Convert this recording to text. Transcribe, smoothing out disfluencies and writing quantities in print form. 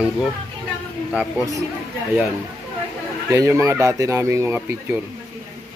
Tapos, ayan. Yan yung mga dati naming mga picture.